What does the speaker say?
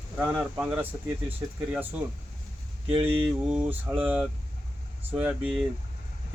राहणार पांगरा सती येथील शेतकरी असून केळी, ऊस, हळद, सोयाबीन.